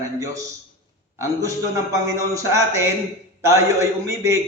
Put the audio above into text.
Ng Diyos. Ang gusto ng Panginoon sa atin, tayo ay umibig.